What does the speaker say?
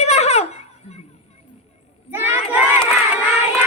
विवाह. जागराला.